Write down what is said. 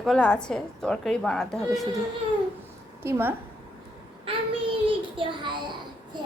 কলা আছে, তরকারি বানাতে হবে শুধু। কি মা? আমি লিখতে ভালো।